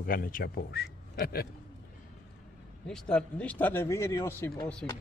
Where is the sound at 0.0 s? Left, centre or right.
Left.